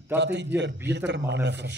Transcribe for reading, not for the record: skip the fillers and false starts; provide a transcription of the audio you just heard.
Dat hy deur beter manne.